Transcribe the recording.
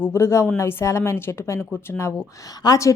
గుబురుగా ఉన్న విశాలమైన చెట్టుపైన కూర్చున్నావు. ఆ చెట్టు.